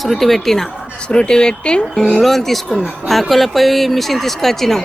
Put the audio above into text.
సురుటి పెట్టిన, సురుటి పెట్టి లోన్ తీసుకున్నా. ఆకుల పోయి మిషన్ తీసుకొచ్చినాం.